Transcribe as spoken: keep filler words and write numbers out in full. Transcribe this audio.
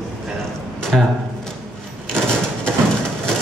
开了。开了。